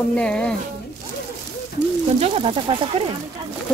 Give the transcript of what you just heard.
없네. 건조가 바삭바삭 그래.